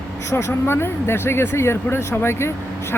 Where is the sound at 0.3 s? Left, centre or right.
Left.